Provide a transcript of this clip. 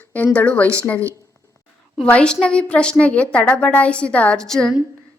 ಎಂದಳು ವೈಷ್ಣವಿ. ವೈಷ್ಣವಿ ಪ್ರಶ್ನೆಗೆ ತಡಬಡಾಯಿಸಿದ ಅರ್ಜುನ್.